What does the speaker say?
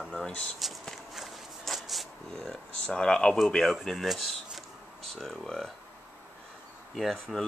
Nice. Yeah, so I will be opening this. So yeah, from the